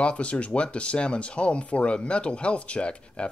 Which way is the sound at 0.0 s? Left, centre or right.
Left.